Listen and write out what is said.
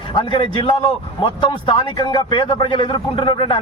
అందుకని జిల్లాలో మొత్తం స్థానికంగా పేద ప్రజలు ఎదుర్కొంటున్నటువంటి